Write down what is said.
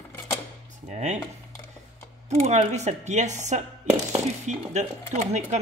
Tiens. Pour enlever cette pièce, il suffit de tourner comme